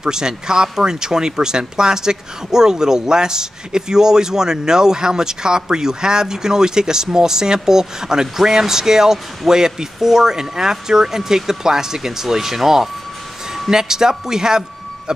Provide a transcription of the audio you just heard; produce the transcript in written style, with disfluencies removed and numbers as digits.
Copper and 20% plastic, or a little less. If you always want to know how much copper you have, you can always take a small sample on a gram scale, weigh it before and after, and take the plastic insulation off. Next up, we have a